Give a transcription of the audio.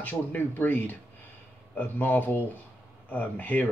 Actual new breed of Marvel hero.